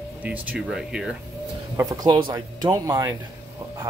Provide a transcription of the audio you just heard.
These two right here. But for clothes, I don't mind.